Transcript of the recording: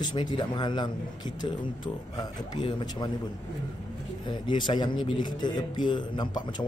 Sebenarnya tidak menghalang kita untuk appear macam mana pun. Dia sayangnya bila kita appear nampak macam.